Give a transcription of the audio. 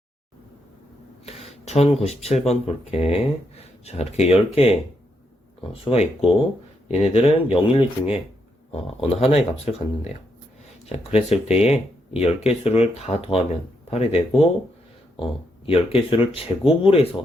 1097번 볼게. 자, 이렇게 10개 수가 있고 얘네들은 0, 1, 2 중에 어느 하나의 값을 갖는데요. 자, 그랬을 때에 이 10개 수를 다 더하면 8이 되고 이 10개 수를 제곱을 해서.